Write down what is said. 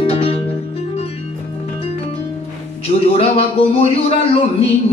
Yo lloraba como lloran los niños.